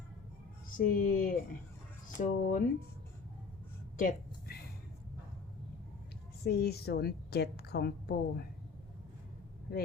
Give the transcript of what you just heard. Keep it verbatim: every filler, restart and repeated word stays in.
สี่ ศูนย์ เจ็ด สี่ศูนย์เจ็ดของปู